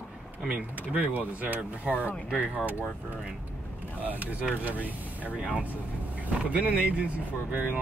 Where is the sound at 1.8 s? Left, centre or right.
Left.